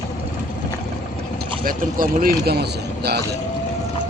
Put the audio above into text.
বেতন কম হলেও ইনকাম আছে জাহাজে।